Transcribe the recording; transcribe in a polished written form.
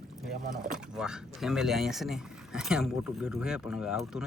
વાહ ફેમિલી, અહીંયા છે ને, અહીંયા મોટું બેઠું છે, પણ હવે આવતું.